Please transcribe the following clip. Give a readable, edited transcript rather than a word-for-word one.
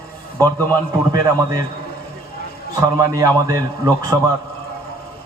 বর্ধমান পূর্বের আমাদের সম্মানীয় আমাদের লোকসভার।